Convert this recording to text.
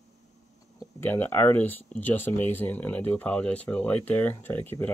Again, the art is just amazing, and I do apologize for the light there. Try to keep it